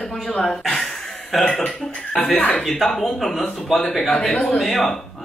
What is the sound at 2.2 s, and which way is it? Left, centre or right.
Speech, left.